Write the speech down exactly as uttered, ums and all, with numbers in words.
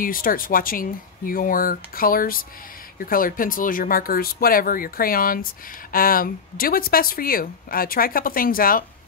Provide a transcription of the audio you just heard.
You start swatching your colors, your colored pencils, your markers, whatever, your crayons. Um, do what's best for you. Uh, try a couple things out.